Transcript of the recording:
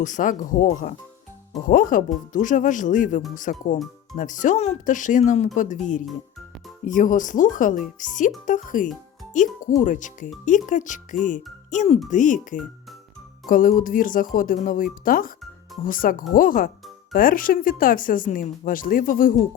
Гусак Гога. Гога був дуже важливим гусаком на всьому пташиному подвір'ї. Його слухали всі птахи, і курочки, і качки, індики. Коли у двір заходив новий птах, гусак Гога першим вітався з ним, важливо вигукуючи.